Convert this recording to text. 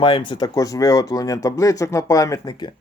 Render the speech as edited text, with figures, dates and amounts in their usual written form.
Займаємося також виготовленням табличок на пам'ятники.